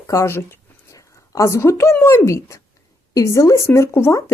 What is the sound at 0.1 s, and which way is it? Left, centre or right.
Speech, left.